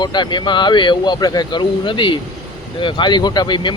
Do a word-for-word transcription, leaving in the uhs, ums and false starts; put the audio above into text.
ખોટા મેમાં આવે એવું આપણે કંઈ કરવું નથી, ખાલી ખોટા પછી.